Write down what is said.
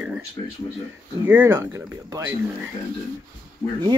Workspace was a You're not gonna be a biter. Semi-abandoned warehouse.